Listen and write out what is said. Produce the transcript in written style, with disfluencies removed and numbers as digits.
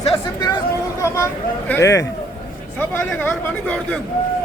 Sesim biraz boğuldu ama sabahleyin harmanı gördün.